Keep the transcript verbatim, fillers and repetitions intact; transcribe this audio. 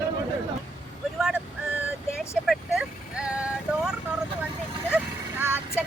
ഒരുപാട് ആ, ദേഷ്യപ്പെട്ട് ഡോർ തുറന്ന് വന്നിട്ട് അച്ഛൻ.